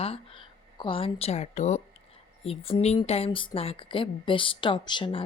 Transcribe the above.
Corn chaat evening time ಸ್ನ್ಯಾಕ್ಗೆ best option.